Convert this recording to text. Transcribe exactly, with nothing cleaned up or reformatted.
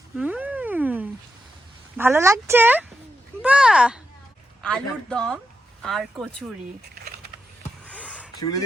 হুম, ভালো লাগছে। বাহ, আলুর দম আর কচুরি। শিউলি।